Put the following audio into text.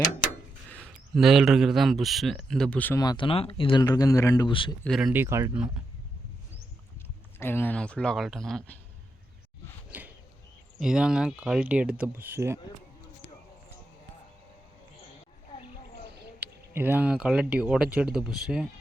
இந்த இதில் இருக்கிறது தான் புஷ்ஷு. இந்த புஷ்ஷு மாற்றணும். இதில் இருக்க இந்த ரெண்டு புஷ்ஷு, இது ரெண்டையும் கழட்டணும். இருங்க, நான் ஃபுல்லாக கழட்டணும். இதாங்க கழட்டி எடுத்த புஷ்ஷு. இதாங்க கழட்டி உடச்சி எடுத்த புஷ்ஷு.